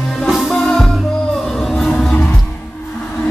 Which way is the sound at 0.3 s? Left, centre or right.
Centre.